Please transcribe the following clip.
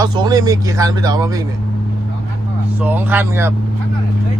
สูงนี่มีกี่คันพี่เต๋ามาวิ่งนี่ สองคันครับ คันนั้นเคย